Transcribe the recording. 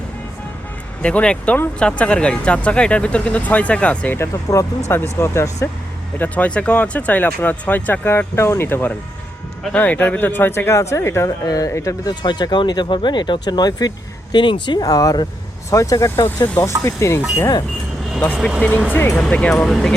দেখুন 1 টন 4 চাকার গাড়ি, 4 চাকা, এটার ভিতর কিন্তু 6 চাকা আছে। এটা তো পুরাতন সার্ভিস করাতে আসছে, এটা 6 চাকাও আছে, চাইলে আপনারা 6 চাকাটাও নিতে পারেন। হ্যাঁ, এটার ভিতর 6 চাকা আছে, এটার ভিতর 6 চাকাও নিতে পারবেন। এটা হচ্ছে 9 ফিট 3 ইঞ্চি, আর 6 চাকারটা হচ্ছে 10 ফিট 3 ইঞ্চি। হ্যাঁ, 10 ফিট 3 ইঞ্চি। এখান থেকে আমাদের থেকে।